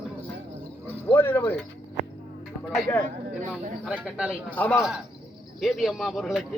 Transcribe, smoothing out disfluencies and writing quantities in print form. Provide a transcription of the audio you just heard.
ஓரிரவு அறக்கட்டளை. ஆமா. தேவி அம்மா அவர்களுக்கு.